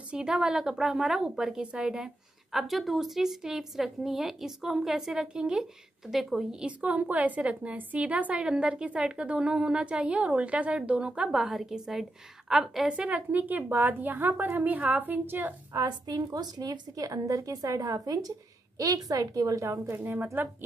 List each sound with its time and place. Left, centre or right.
0.1 s a woman's voice: centre
2.5 s a woman's voice: centre
6.6 s a woman's voice: right
11.2 s a woman's voice: centre
12.9 s a woman's voice: right
15.7 s speech: right
18.8 s a woman's voice: right
20.4 s a woman's voice: right